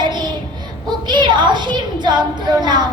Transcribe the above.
বুকের অসীম যন্ত্রণা।